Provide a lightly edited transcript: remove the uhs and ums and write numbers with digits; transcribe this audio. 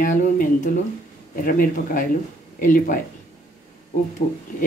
ధనియాలు, మెంతులు, ఎర్రమిరపకాయలు, ఎల్లిపాయ, ఉప్పు.